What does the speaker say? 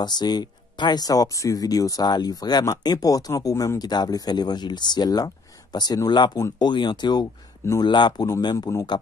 Panse paj sa w ap swiv videyo sa, li vrèman enpòtan pou ou menm ki ta vle fè levanjil syèl la, paske nou la pou n oryante w, nou la pou nou menm pou nou kapab.